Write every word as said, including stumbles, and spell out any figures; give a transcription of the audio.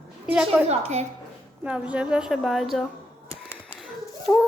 Ile dziesięć złotych. Dobrze, proszę bardzo.